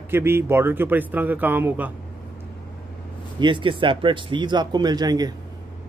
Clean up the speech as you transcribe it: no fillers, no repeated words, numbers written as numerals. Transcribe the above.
के भी बॉर्डर के ऊपर इस तरह का काम होगा। ये इसके सेपरेट स्लीव्स आपको मिल जाएंगे।